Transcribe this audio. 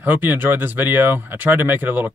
Hope you enjoyed this video. I tried to make it a little